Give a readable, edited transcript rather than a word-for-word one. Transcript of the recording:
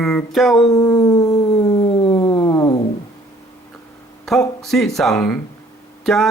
เจ้า ทักษิสัง จา